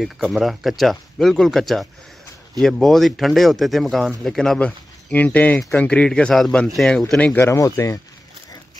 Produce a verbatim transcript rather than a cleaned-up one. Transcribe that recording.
एक कमरा कच्चा, बिल्कुल कच्चा। ये बहुत ही ठंडे होते थे मकान, लेकिन अब ईंटें कंक्रीट के साथ बनते हैं, उतने ही गर्म होते हैं।